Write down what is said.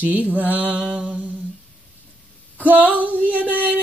Ko je mene.